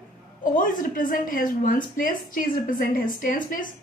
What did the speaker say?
O is represent as ones place, 3 is represent as tens place.